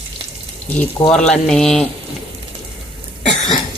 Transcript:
ఈ కూరలన్నీ.